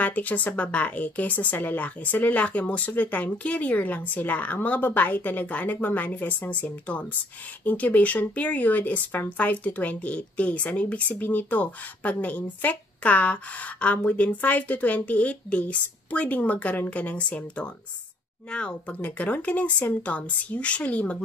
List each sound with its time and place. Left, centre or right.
0.0 s speech: left